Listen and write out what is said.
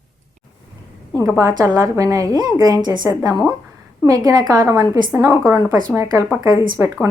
ఇంకా బాగా చల్లారిపోయినాయి, గ్రైండ్ చేసేద్దాము. మెగ్గిన కారం అనిపిస్తున్నా ఒక 2 పచ్చిమిరపకాయలు పక్కకు తీసి పెట్టుకోండి.